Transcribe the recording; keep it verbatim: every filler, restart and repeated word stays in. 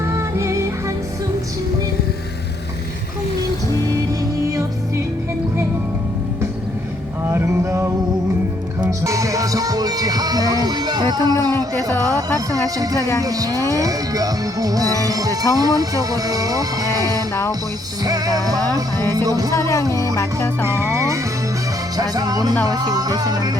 아래 한숨 짓는 국민들이 없을 텐데. 아름다운 강서에서 꼴찌 네, 대통령님께서 탑승하신 차량이 네, 이제 정문 쪽으로 네, 나오고 있습니다. 네, 지금 차량이 막혀서 아직 못 나오시고 계시는데.